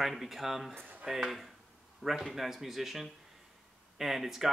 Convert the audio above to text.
Trying to become a recognized musician, and it's got